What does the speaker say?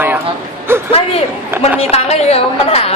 ไม่พี่มันมีตังค์ก็ยังไงมันหา